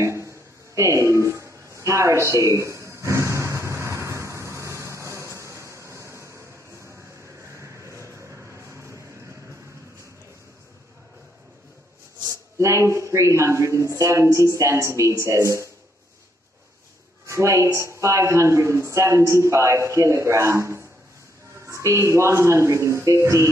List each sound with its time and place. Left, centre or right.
0.0 s a sound: right
7.5 s vehicle: right
12.3 s speech: right
17.3 s speech: right